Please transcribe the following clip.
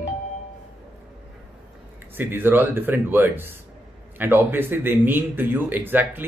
See, these are all different words, and obviously they mean to you exactly